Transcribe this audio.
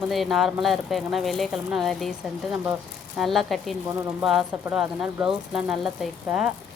வந்து நார்மலாக இருப்பேன். எங்கன்னா வெளியே கிளம்புனா நல்லா டீசெண்ட்டு நம்ம நல்லா கட்டின்னு போகணும் ரொம்ப ஆசைப்படுவேன். அதனால் ப்ளவுஸ்லாம் நல்லா தைப்பேன்.